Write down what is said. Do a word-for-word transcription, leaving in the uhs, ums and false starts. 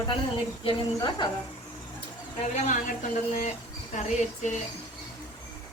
നിന്നിരിക്കുകയാണ്. എന്താ കഥ? രാവിലെ മാങ്ങ എടുത്തോണ്ടെന്ന് കറി വെച്ച്.